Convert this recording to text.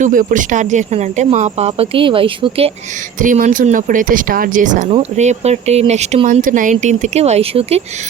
YouTube ఎప్పుడు start చేసినానంటే మా పాపకి వైషుకే 3 మంత్స్ ఉన్నప్పుడైతే స్టార్ట్ చేశాను. రేపటి నెక్స్ట్ మంత్ 19th వైషుకి.